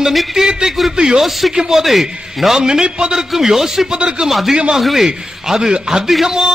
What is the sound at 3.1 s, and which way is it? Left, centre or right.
A man's voice, centre.